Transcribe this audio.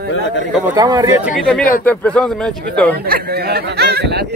Como estamos en Río Chiquito, mira, este pezón se me ve chiquito.